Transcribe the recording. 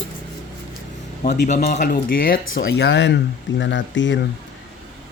O, di ba mga kalugit? So, ayan. Tingnan natin.